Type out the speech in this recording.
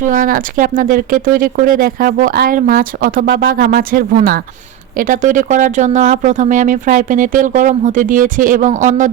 আজকে আপনাদেরকে তৈরি করে দেখাবো আয়ের মাছ অথবা বাঘা মাছের ভুনা। এটা তৈরি করার জন্য প্রথমে আমি ফ্রাই প্যানে তেল গরম হতে দিয়েছি এবং অন্য